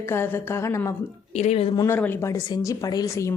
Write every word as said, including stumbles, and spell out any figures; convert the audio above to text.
அதுக்காக நம்ம இறை முன்னோர் வழிபாடு செஞ்சு படையல் செய்யும்.